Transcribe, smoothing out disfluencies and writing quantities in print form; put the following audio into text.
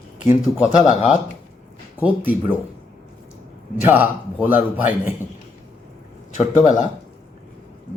কিন্তু কথার আঘাত খুব তীব্র, যা ভোলার উপায় নেই। ছোট্টবেলা।